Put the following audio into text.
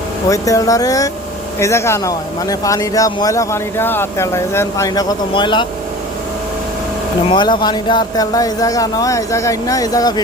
ওই তেলটারে এই জায়গায় আনা হয়, মানে পানিটা ময়লা পানিটা আর তেলটা, এই যে পানিটা কত ময়লা, মানে ময়লা পানিটা আর তেলটা এই জায়গায় আনা হয়, এই জায়গায় না এই জায়গা।